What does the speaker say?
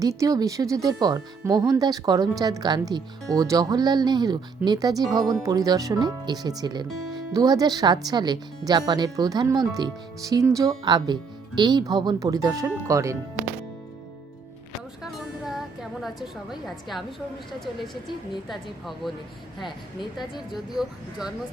দ্বিতীয় বিশ্বযুদ্ধের পর মোহনদাস করমচাঁদ গান্ধী ও জওহরলাল নেহরু নেতাজি ভবন পরিদর্শনে এসেছিলেন। 2007 সালে জাপানের প্রধানমন্ত্রী শিনজো আবে এই ভবন পরিদর্শন করেন। নমস্কার বন্ধুরা, কেমন আছো সবাই? আজকে আমি শর্মিষ্ঠা চলে এসেছি নেতাজি ভবনে। হ্যাঁ, নেতাজির যদিও জন্ম।